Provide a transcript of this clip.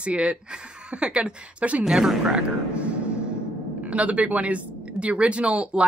See it. Especially Nebbercracker. Another big one is the original